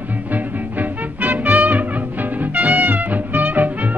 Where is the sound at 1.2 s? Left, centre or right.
Right.